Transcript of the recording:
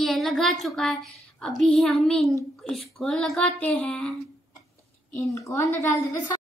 ये लगा चुका है। अभी हम इसको लगाते हैं, इनको अंदर डाल देते हैं।